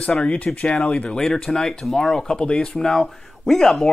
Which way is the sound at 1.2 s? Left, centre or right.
Centre.